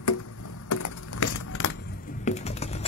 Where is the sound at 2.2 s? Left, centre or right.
Left.